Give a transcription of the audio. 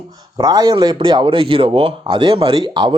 ராயனில் எப்படி அவரே ஹீரோவோ அதே மாதிரி அவர்.